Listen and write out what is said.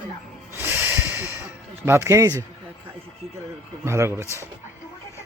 ভাত খেয়ে নিয়েছে, ভালো করেছে।